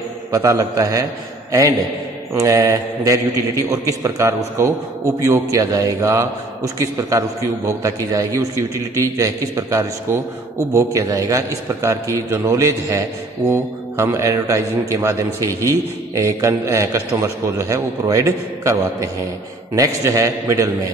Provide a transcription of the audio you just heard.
पता लगता है। And their utility, और किस प्रकार उसको उपयोग किया जाएगा, उस किस प्रकार उसकी उपभोक्ता की जाएगी, उसकी यूटिलिटी जो है किस प्रकार इसको उपभोग किया जाएगा, इस प्रकार की जो नॉलेज है वो हम एडवर्टाइजिंग के माध्यम से ही कस्टमर्स को जो है वो प्रोवाइड करवाते हैं। नेक्स्ट जो है मिडल मैन।